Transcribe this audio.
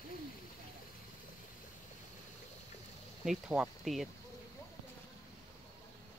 នេះទ្រាប់ទៀត។